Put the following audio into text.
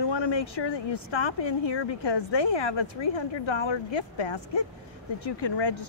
You want to make sure that you stop in here because they have a $300 gift basket that you can register.